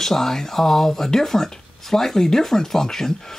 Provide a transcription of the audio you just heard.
Sine of a different, slightly different function.